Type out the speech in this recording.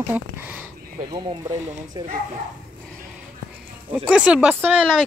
Beh, l'uomo ombrello non serve più. Questo è il bastone della vecchiaia.